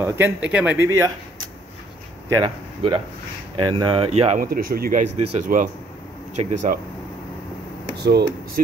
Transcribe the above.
Can take care my baby, ah. Can ah, good ah. And yeah, I wanted to show you guys this as well. Check this out. So